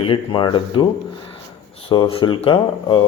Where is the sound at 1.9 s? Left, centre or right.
Left.